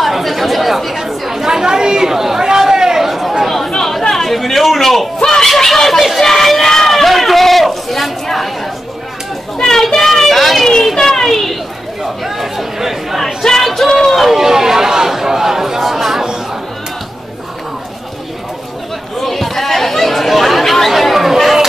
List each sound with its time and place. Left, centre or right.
0.0 s chatter: centre
1.4 s chatter: centre
3.0 s chatter: centre
4.1 s a sound: centre
6.9 s chatter: centre
9.6 s children playing: centre
12.2 s chatter: centre
13.2 s chatter: centre
13.7 s a sound: centre
14.2 s a sound: centre
19.2 s chatter: centre